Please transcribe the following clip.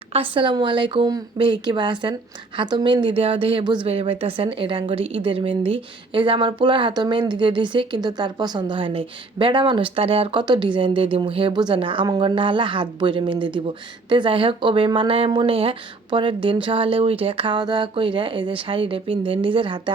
আসসালামু আলাইকুম, বেহি কিবা আছেন? হাতো মেহেন্দি দেওয়া দেখে বুঝবে পাইতেছেন এটা আঙ্গরি ঈদের মেহেন্দি। এই যে আমার পোলার হাতো মেহেন্দি দিয়ে দিছে, কিন্তু তার পছন্দ হয় নাই। বেড়া মানুষ, তারে আর কত ডিজাইন দিয়ে দিমু, হে বুঝে না, আমার না হলে হাত বইরে মেহেন্দি দিব। তে যাই হোক, ওবে মানায় মনে পরের দিন সকালে উঠে খাওয়া দাওয়া কইরা এই যে শাড়িটা পিন্ধে নিজের হাতে।